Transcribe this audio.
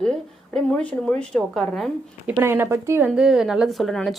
அப்படியே முழிச்சுட்டு முழிச்சுட்டு உட்காடுறேன். இப்போ நான் என்னை பற்றி வந்து நல்லது சொல்ல நினச்சி.